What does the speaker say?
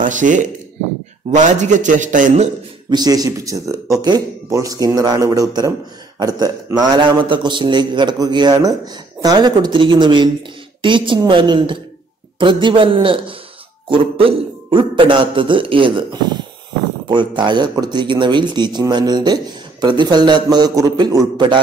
ഭാഷയെ വാചിക ചേഷ്ട എന്ന് വിശേഷിപ്പിച്ചത്. ഓക്കെ, അപ്പോൾ സ്കിന്നറാണ് ഇവിടെ ഉത്തരം. അടുത്ത നാലാമത്തെ ക്വസ്റ്റ്യനിലേക്ക് കടക്കുകയാണ്. താഴെ കൊടുത്തിരിക്കുന്നവയിൽ ടീച്ചിങ് മാനുവലിന്റെ പ്രതിഫലന കുറിപ്പിൽ ഉൾപ്പെടാത്തത് ഏത്? അപ്പോൾ താഴെ കൊടുത്തിരിക്കുന്നവയിൽ ടീച്ചിങ് മാനുവലിന്റെ പ്രതിഫലനാത്മക കുറിപ്പിൽ ഉൾപ്പെടാ